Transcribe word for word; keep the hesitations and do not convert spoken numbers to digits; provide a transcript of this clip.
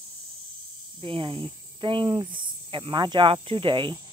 Been things at my job today.